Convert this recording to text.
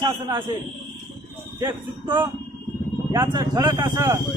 शासन असेल, जे चुकतो याचं ठळक असं.